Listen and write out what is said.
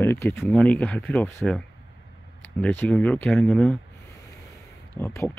이렇게 중간에 이게 할 필요 없어요. 근데 지금 이렇게 하는 거는 폭도.